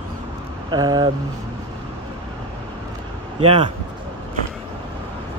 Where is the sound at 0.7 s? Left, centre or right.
Centre.